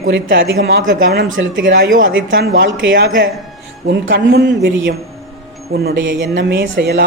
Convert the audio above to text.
குறித்து அதிகமாக கவனம் செலுத்துகிறாயோ அதைத்தான் வாழ்க்கையாக உன் கண்முன் விரியும். உன்னுடைய எண்ணமே செயலாக.